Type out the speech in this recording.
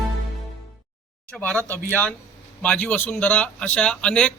स्वच्छ भारत अभियान, माझी वसुंधरा अशा अनेक.